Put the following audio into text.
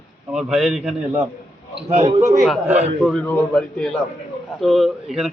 আমার ভাইয়ের এখানে এলাম, প্রবীর বাবুর বাড়িতে এলাম। তো এখানে।